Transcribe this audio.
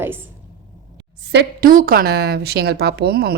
Set 2க்கான விஷயங்கள் பார்ப்போம்.